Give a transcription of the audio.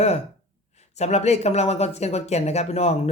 อ สำหรับเลขกำลังวันกอนเซียนขอนแก่นนะครับพี่น้อง